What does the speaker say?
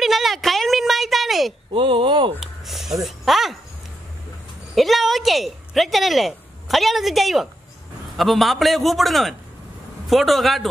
நல்லா கயல் மீன் மாதிரி தானே? ஓ ஓ அது ஆ எல்லாம் ஓகே, பிரச்சனை இல்லை. கல்யாணத்துக்கு செய்வோம். அப்ப மாப்பிள்ளைய கூப்பிடுங்க, அவன் போட்டோ காட்டுவோம்.